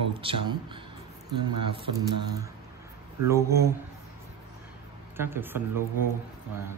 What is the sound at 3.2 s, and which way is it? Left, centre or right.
Speech, centre.